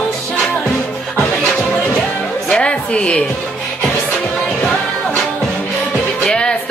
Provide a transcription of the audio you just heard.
Yes, he is. Yes.